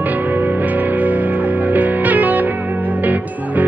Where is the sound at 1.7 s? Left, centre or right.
Right.